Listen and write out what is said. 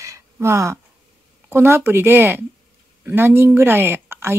まあ、このアプリで何人ぐらい会い